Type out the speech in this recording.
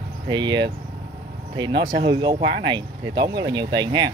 Thì nó sẽ hư ổ khóa này, thì tốn rất là nhiều tiền ha.